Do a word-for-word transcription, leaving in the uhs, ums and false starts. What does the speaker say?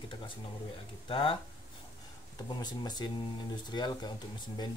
Kita kasih nomor W A kita, ataupun mesin-mesin industrial kayak untuk mesin bending.